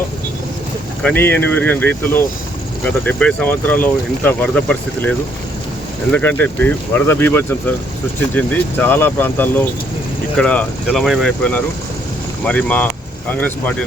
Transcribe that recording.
కనీ ఎనివిరిగిన రీతిలో గత 70 సంవత్సరాల్లో ఇంత వరద పరిస్థితి లేదు. ఎందుకంటే వరద బీభత్సం సృష్టించింది. చాలా ప్రాంతాల్లో ఇక్కడ జలమయమైపోయినారు. మరి మా కాంగ్రెస్ పార్టీ.